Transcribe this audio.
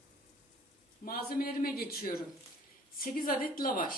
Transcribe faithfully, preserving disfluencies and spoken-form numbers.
Malzemelerime geçiyorum. sekiz adet lavaş.